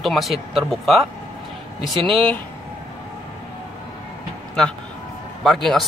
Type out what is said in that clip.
Itu masih terbuka. Di sini, nah, parking.